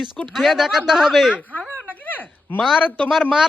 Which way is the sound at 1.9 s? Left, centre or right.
Left.